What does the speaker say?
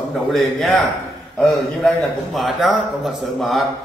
Nụ liền nha. Ừ, như đây là cũng mệt đó, cũng thật sự mệt.